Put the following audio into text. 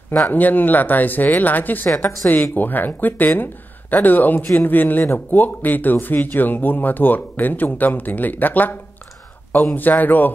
Nạn nhân là tài xế lái chiếc xe taxi của hãng Quyết Tiến đã đưa ông chuyên viên Liên Hợp Quốc đi từ phi trường Buôn Ma Thuột đến trung tâm tỉnh lỵ Đắk Lắk. Ông Jairo